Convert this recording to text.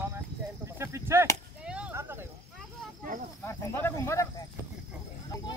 पीछे पीछे। घुमा दे घुमा दे।